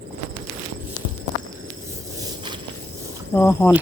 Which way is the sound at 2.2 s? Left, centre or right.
Centre.